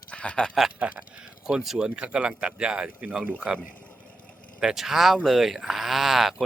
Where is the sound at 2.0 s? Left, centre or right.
Centre.